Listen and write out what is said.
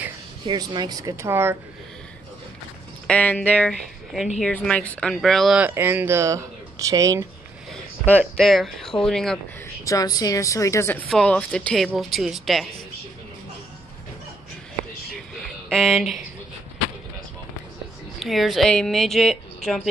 Here's Mike's guitar. And here's Mike's umbrella and the chain. But they're holding up John Cena so he doesn't fall off the table to his death. And here's a midget jumping.